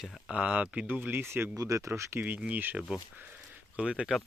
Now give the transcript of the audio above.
А піду в ліс, як буде трошки видніше, бо коли така.